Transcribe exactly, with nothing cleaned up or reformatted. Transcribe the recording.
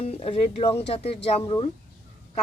Red long জাতের জামরুল।